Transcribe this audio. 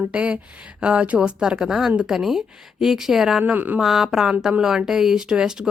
ఉంటే చూస్తారు కదా, అందుకని ఈ క్షీరాన్నం మా ప్రాంతంలో అంటే ఈస్ట్ వెస్ట్.